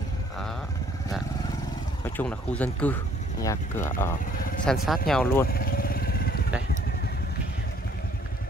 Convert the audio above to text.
Đó, dạ. Nói chung là khu dân cư, nhà cửa ở san sát nhau luôn. Đây.